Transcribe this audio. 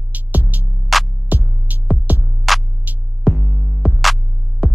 (no speech)